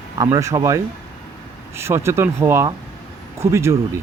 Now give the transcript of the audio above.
আমরা সবাই সচেতন হওয়া খুবই জরুরি।